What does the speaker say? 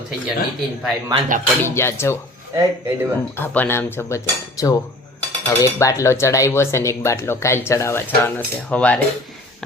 થઈ ગયા. નીતિનભાઈ માંદા પડી ગયા. જો આપણ આમ છે બધું. જો હવે એક બાટલો ચડાવ્યો છે ને એક બાટલો કાલ ચડાવવા જવાનો છે સવારે.